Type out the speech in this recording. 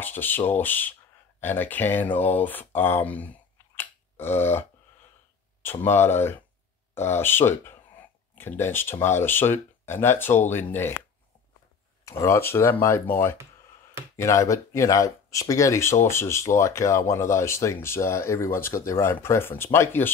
Sauce and a can of tomato soup, condensed tomato soup, and that's all in there. All right, so that made my, you know, but, you know, spaghetti sauce is like one of those things. Everyone's got their own preference. Make your